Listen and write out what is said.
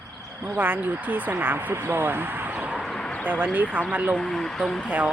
เมื่อวานอยู่ที่สนามฟุตบอล แต่วันนี้เขามาลงตรงแถว